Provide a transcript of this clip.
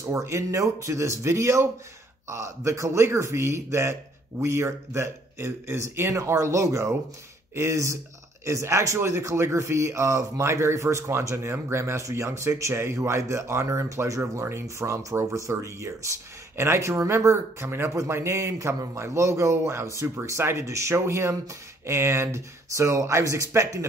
Or end note to this video, the calligraphy that is in our logo is actually the calligraphy of my very first Kwanjangnim, Grandmaster Young Sik Che, who I had the honor and pleasure of learning from for over 30 years. And I can remember coming up with my name, coming up with my logo. I was super excited to show him. And so I was expecting a